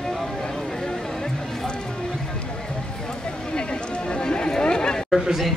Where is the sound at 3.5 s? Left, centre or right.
Left.